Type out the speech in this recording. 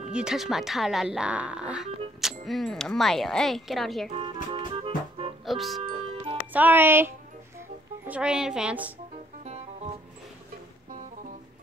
You touch my ta-la-la. Hey, get out of here. Oops. Sorry. Sorry in advance.